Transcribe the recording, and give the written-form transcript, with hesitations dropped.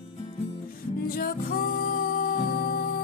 যখন।